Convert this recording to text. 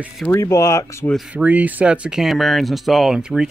Three blocks with three sets of cam bearings installed and three